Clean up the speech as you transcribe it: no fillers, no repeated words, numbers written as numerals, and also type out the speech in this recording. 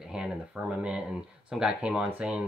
Hand in the Firmament, and some guy came on saying